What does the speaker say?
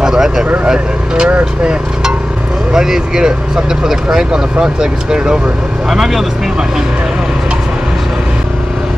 Right there, right there. Perfect. Might need to get something for the crank on the front so I can spin it over. I might be able to spin it by hand.